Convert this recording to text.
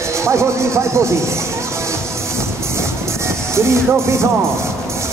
540、540。グリーンのピンソン。